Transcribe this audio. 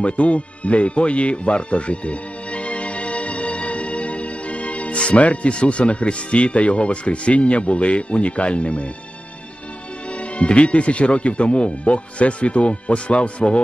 Мету, для якої варто жити. Смерть Ісуса на хресті та Його воскресіння були унікальними. 2000 років тому Бог Всесвіту послав свого